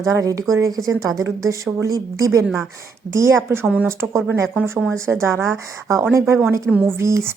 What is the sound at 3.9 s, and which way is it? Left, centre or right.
A woman's voice, right.